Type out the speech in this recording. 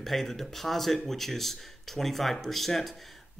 Pay the deposit, which is 25%.